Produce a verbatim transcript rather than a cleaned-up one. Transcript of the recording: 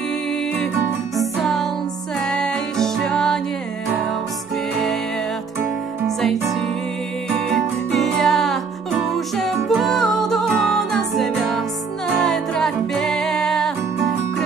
Солнце еще не успеет зайти, я уже буду на звездной тропе.